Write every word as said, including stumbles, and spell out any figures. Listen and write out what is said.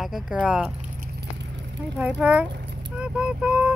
Good girl. Hi, Piper. Hi, Piper.